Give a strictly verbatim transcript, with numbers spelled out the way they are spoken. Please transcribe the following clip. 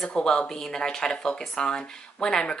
Physical well-being that I try to focus on when I'm